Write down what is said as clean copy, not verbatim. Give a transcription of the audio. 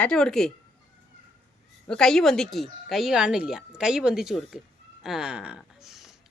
ടാറ്റ കൊടുക്ക്. കൈ പൊന്തിക്ക്, കൈ കാണില്ല, കൈ പൊന്തിച്ച് കൊടുക്ക്. ആ.